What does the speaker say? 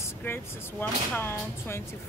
Grapes is £1.24.